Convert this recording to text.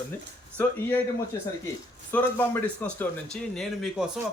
So ఈ item వచ్చేసరికి Surat Bombay discount store నుంచి నేను మీకోసం.